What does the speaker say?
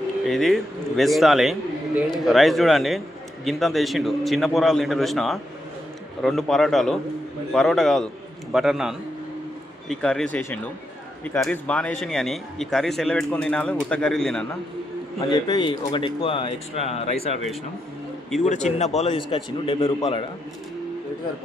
ఇది veg thali. Rice చూడండి గింతంత వేసిండు, చిన్న పొరాలు తింటారు చూసిన. 2 పరోటాలు, పరోటా కాదు బటర్ నాన్. ఈ కర్రీస్ వేసిండు. ఈ కర్రీస్ బాగానే వేసిండు, కానీ ఈ కర్రీస్ ఎలా పెట్టుకొని తినాలి, ఉత్త కర్రీలు తినన్నా అని చెప్పి ఒకటి ఎక్కువ extra rice order చేసినాం. ఇది కూడా చిన్న బౌల్లో తీసుకొచ్చిండు, 70 రూపాయలు ఆడ.